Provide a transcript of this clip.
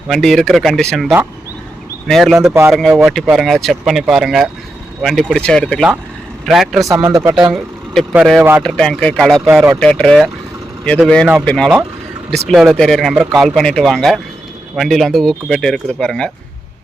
வண்டி இருக்கிற கண்டிஷன் தான். நேரில் வந்து பாருங்கள், ஓட்டி பாருங்கள், செக் பண்ணி பாருங்கள். வண்டி பிடிச்சா எடுத்துக்கலாம். டிராக்டர் சம்மந்தப்பட்ட டிப்பரு, வாட்டர் டேங்க்கு, கலப்பை, ரொட்டேட்ரு எது வேணும் அப்படின்னாலும் டிஸ்பிளேவில் தெரியிற நம்பருக்கு கால் பண்ணிவிட்டு வாங்க. வண்டியில் வந்து ஊக்கு பெட் இருக்குது பாருங்கள்.